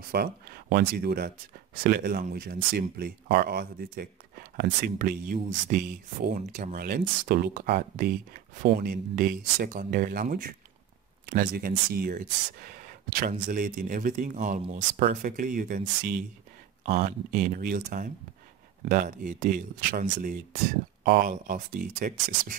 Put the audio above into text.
File. Once you do that, select the language and simply, or auto detect, and simply use the phone camera lens to look at the phone in the secondary language. And as you can see here, it's translating everything almost perfectly. You can see on in real time that it will translate all of the text, especially.